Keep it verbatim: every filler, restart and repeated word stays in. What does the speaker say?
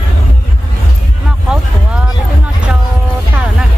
Nó có của cái nó cho ta nè.